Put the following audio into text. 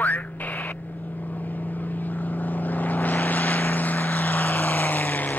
Way.